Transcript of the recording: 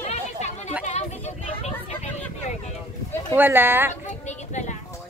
Wala.